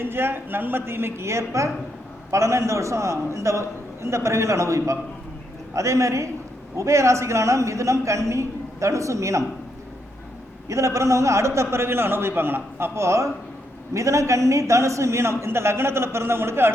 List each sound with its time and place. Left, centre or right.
0.0 s a woman's voice: right
10.7 s a man's voice: right
13.0 s a man's voice: right